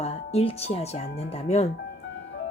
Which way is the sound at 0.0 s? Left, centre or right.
Left.